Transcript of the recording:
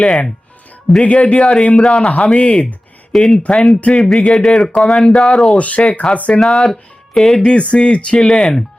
Brigadier Imran Hamid infantry ব্রিগেডের commander ও শেখ হাসিনার ADC ছিলেন।